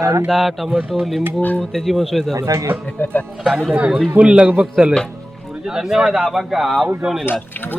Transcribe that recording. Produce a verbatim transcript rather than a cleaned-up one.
कांदा, टोमॅटो, लिंबू त्याची पण सोय चालू आहे. फुल लगबग चालू आहे. धन्यवाद आबा, आऊ घेऊन येला.